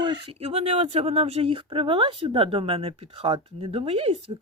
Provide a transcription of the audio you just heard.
Ось, і вони оце, вона вже їх привела сюди до мене під хату, не до моєї свекрухи.